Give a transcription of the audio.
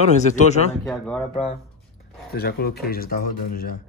Resetou já? Aqui agora pra... Eu já coloquei, já tá rodando já.